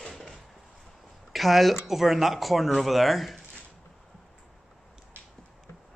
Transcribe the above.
Kyle over in that corner over there.